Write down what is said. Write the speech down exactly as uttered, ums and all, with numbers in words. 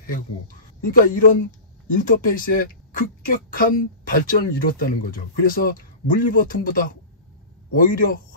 하고, 그러니까 이런 인터페이스의 급격한 발전을 이뤘다는 거죠. 그래서 물리 버튼보다 오히려.